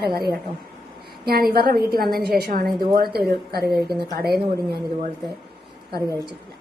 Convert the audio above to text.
കറി കേട്ടോ. ഞാൻ ഇവരുടെ വീട്ടിൽ വന്നതിന് ശേഷമാണ് ഇതുപോലത്തെ ഒരു കറി കഴിക്കുന്നത്. കടയിൽ നിന്ന് പോലും ഞാൻ ഇതുപോലത്തെ കറി കഴിച്ചിട്ടില്ല.